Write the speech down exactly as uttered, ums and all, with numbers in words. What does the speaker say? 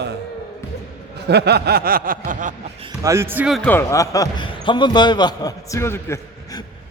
아니, 찍을걸. 아, 한 번 더 해봐. 찍어줄게.